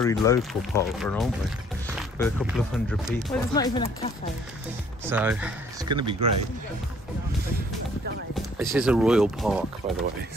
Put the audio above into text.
Very local parkrun, aren't we? With a couple of hundred people. Well, there's not even a cafe. So it's going to be great. This is a royal park, by the way.